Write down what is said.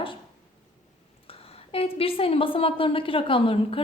Evet, bir sayının basamaklarındaki rakamların